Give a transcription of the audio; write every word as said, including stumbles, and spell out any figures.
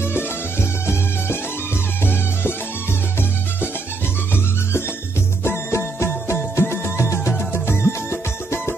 (no speech)